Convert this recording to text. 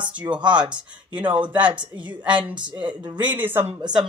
Your heart, you know, that you, and really some